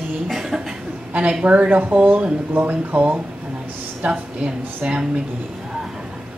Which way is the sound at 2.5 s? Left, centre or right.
Right.